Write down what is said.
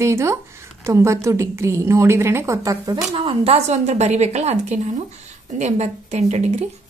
ಇದು 90 ಡಿಗ್ರಿ ನೋಡಿದ್ರೇ ಗೊತ್ತಾಗ್ತದೆ. ನಾವು ಅಂದಾಜು ಅಂದ್ರೆ ಬರಿಬೇಕಲ್ಲ, ಅದಕ್ಕೆ ನಾನು ಒಂದು 88 ಡಿಗ್ರಿ.